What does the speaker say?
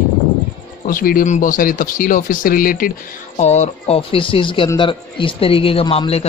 उस वीडियो में बहुत सारी तफसील ऑफिस से रिलेटेड और ऑफिस के अंदर इस तरीके का मामले का।